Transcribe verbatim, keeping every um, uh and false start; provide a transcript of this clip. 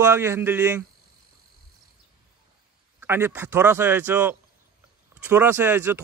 우아하게 핸들링. 아니, 돌아서야죠. 돌아서야죠.